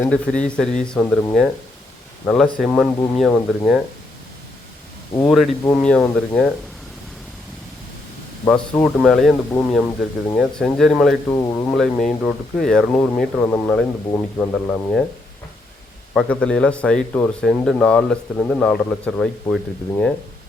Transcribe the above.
2 free service வந்துருங்க. நல்லா செம்மண் பூமியாக வந்துருங்க. ஊரடி பூமியாக வந்துருங்க. பஸ் ரூட் மேலேயே இந்த பூமி அமைஞ்சிருக்குதுங்க. செஞ்சேரிமலை டு உடுமலை மெயின் ரோட்டுக்கு 200 மீட்டர் வந்தோம்னாலே இந்த பூமிக்கு வந்துடலாமுங்க. பக்கத்துலையெல்லாம் சைட்டு ஒரு சென்டு 4 லட்சத்துலேருந்து 4.5 லட்ச ரூபாய்க்கு போயிட்டுருக்குதுங்க.